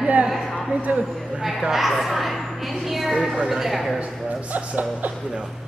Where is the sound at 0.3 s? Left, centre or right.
Centre.